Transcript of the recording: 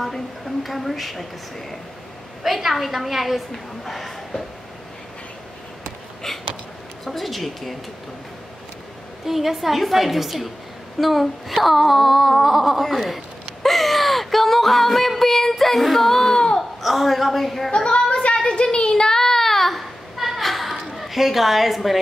I'm camera shy kasi. Wait lang, wait lang. May ayos na ako. Saan ba si JK? Ang cute to. Tingin ka sa You find him cute? No. Aww. Bakit? Kamukha mo yung pinsan ko! Oh my God, my hair. Kamukha mo si Ate Janina! Hey guys, my